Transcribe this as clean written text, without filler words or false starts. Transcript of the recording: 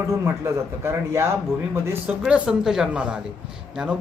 म्हटलं जातं, कारण या भूमीमध्ये सगळे संत जन्माला आले. ज्ञानोबा.